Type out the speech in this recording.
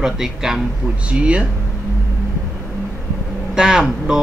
ប្រទេសកម្ពុជាតាមដ